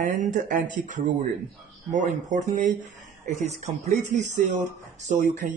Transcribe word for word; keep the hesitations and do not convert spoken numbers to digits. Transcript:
And anti-corrosion. More importantly, it is completely sealed, so you can